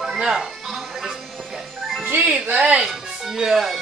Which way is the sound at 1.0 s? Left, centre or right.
Centre.